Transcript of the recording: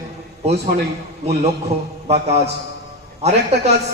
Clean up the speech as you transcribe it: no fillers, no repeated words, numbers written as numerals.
পৌঁছানোই মূল লক্ষ্য বা কাজ। আর একটা কাজ।